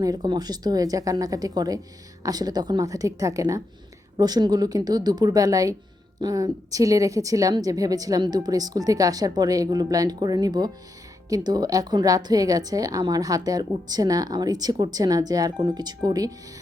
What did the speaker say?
এরকম অসুস্থ হয়ে যায়, কান্নাকাটি করে, আসলে তখন মাথা ঠিক থাকে না। রসুনগুলো কিন্তু দুপুরবেলায় ছিলে রেখেছিলাম, যে ভেবেছিলাম দুপুরে স্কুল থেকে আসার পরে এগুলো ব্লাইন্ড করে নিব, কিন্তু এখন রাত হয়ে গেছে, আমার হাতে আর উঠছে না, আমার ইচ্ছে করছে না যে আর কোনো কিছু করি।